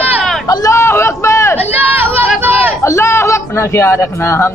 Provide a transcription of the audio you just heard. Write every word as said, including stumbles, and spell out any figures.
अल्लाहु अकबर, अल्लाहु अकबर, अल्लाहु। अपना ख्याल रखना हम।